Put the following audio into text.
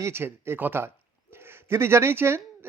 জানিয়েছেন কথা। তিনি জানিয়েছেন,